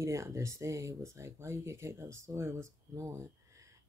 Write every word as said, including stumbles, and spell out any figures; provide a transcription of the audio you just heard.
He didn't understand. He was like, why you get kicked out of the store? What's going on?